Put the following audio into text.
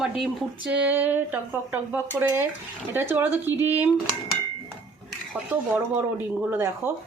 আমার ডিম ফুটছে টকবক টকবক করে। এটা হচ্ছে বলো তো কী ডিম? কত বড় বড় ডিমগুলো দেখো।